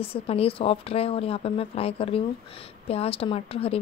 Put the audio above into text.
जिससे पनीर सॉफ्ट रहे। और यहाँ पे मैं फ्राई कर रही हूँ प्याज, टमाटर, हरी।